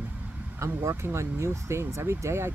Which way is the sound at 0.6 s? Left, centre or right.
Right.